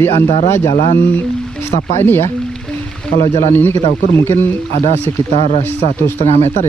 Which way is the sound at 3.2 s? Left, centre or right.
Left.